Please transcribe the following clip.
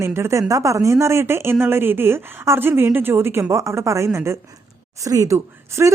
നിന്റെ അടുത്ത് എന്താ പറഞ്ഞതെന്നറിയട്ടെ എന്നുള്ള രീതിയിൽ അർജുൻ വീണ്ടും ചോദിക്കുമ്പോൾ അവിടെ പറയുന്നുണ്ട് ശ്രീതു.